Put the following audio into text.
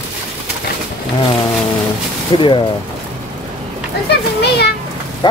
Nah, itu dia. Usah megang.